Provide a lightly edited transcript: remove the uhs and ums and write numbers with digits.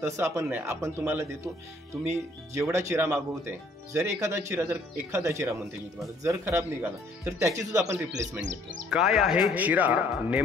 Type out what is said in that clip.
तसं आपण नाही, आपण तुम्हाला देतो. तुम्ही जेवढा चिरा मागवते, जर एखादा चिरा म्हणते मी तुम्हाला, जर खराब निघाला तर त्याची सुद्धा आपण रिप्लेसमेंट देतो. काय आहे चिरा?